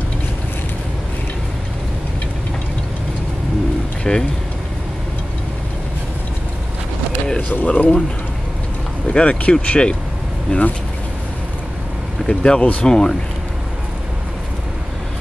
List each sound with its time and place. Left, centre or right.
4.0 s speech: centre
7.4 s speech: left
9.1 s speech: left
12.3 s speech: centre